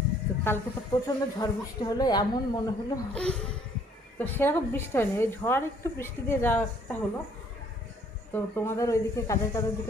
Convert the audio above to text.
তো কালকে তো প্রচণ্ড ঝড় বৃষ্টি হলো, এমন মনে হলো, তো সেরকম বৃষ্টি হয়নি, ওই ঝড় একটু বৃষ্টি দিয়ে যাওয়া একটা হলো। তো তোমাদের ওইদিকে কাদের কাদের দিকে?